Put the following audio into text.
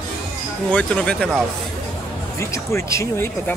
Com 8,99. Vídeo curtinho aí para dar.